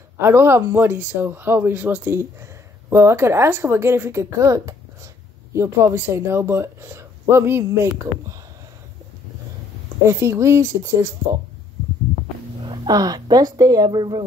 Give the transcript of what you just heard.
I don't have money, so how are we supposed to eat? Well, I could ask him again if he could cook. He'll probably say no, but let me make him. If he leaves, it's his fault. Ah, best day ever.